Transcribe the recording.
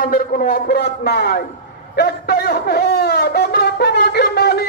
আমাদের কোনো অপরাধ নাই, একটাই অপরাধ, আমরা তোমাকে মানি।